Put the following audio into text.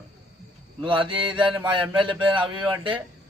నువ్వు అది ఇది అని మా ఎమ్మెల్యే పైన అవి ఇవి అంటే.